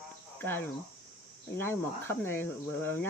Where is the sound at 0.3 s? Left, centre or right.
Centre.